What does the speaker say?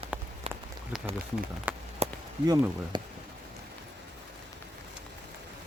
그렇게 하겠습니다. 위험해 보여요.